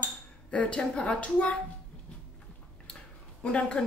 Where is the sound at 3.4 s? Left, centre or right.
Centre.